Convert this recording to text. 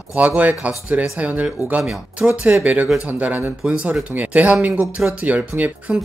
과거의 가수들의 사연을 오가며 트로트의 매력을 전달하는 본서를 통해 대한민국 트로트 열풍에.